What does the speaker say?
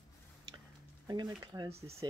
I'm going to close this.